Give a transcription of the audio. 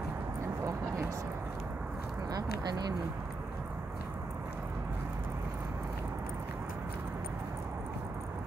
Yan po guys. Ang aking anino.